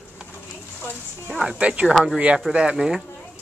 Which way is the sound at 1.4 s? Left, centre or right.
Right.